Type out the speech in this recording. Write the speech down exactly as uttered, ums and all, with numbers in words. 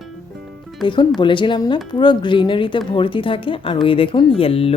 দেখুন, বলেছিলাম না পুরো গ্রিনারিতে ভর্তি থাকে। আর ওই দেখুন ইয়েলো।